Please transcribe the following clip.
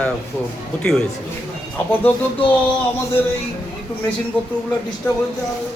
ক্ষতি হয়েছিল? আপাতত তো আমাদের এই একটু মেশিনপত্রগুলো ডিস্টার্ব হয়েছে আর।